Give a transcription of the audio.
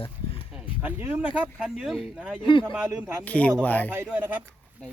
คันยืมนะครับ คันยืมนะฮะยืมเข้ามาลืมถามยี่ห้อต้องขออภัยด้วยนะครับ